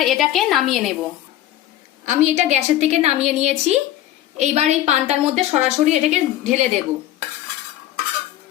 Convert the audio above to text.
এটাকে নামিয়ে নেব। আমি এটা গ্যাসের থেকে নামিয়ে নিয়েছি। এইবার এই পান্তার মধ্যে সরাসরি এটাকে ঢেলে দেব।